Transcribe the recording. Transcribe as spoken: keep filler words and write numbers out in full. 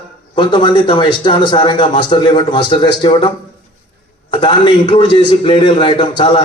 కొంతమంది తమ ఇష్టానుసారంగా మస్టర్లు ఇవ్వటం, మస్టర్ టెస్ట్ ఇవ్వటం, దాన్ని ఇంక్లూడ్ చేసి ప్లేడీలు రాయటం చాలా.